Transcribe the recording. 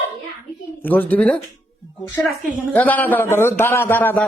গোশ দিবি না? গোশের আজকে এ দাঁড়া দাঁড়া দাঁড়া দাঁড়া দাঁড়া দাঁড়া।